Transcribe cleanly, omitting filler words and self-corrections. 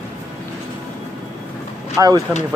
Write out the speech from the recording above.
I always come here for